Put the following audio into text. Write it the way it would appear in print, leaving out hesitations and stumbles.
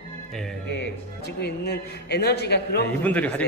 예. 예, 가지고 있는 에너지가 그런 네, 이분들이 가지고.